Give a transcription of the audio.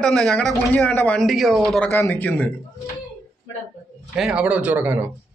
ഞങ്ങളുടെ കുഞ്ഞ് വേണ്ട വണ്ടിക്ക് തുറക്കാൻ നിൽക്കുന്നു. അവിടെ വെച്ച് തുറക്കാനോ?